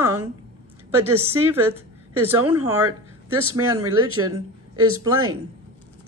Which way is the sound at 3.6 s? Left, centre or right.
Right.